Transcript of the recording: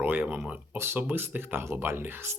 Проявами особистих та глобальних.